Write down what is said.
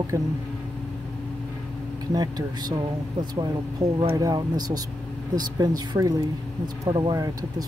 Broken connector, so that's why it'll pull right out, and this spins freely. That's part of why I took this.